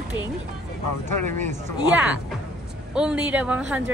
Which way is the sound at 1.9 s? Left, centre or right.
Centre.